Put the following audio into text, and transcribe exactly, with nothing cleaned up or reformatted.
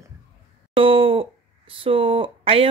So so I.